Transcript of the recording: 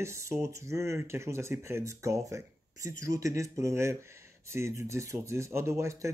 So, tu veux quelque chose assez près du corps. Fait que si tu joues au tennis, pour le vrai, c'est du 10 sur 10. Otherwise, peut-être.